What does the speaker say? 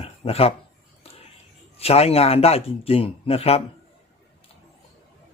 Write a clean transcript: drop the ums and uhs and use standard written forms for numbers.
นะครับ ใช้งานได้จริง ๆนะครับ